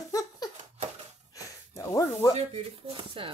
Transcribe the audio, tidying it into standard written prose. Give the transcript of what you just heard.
You're beautiful.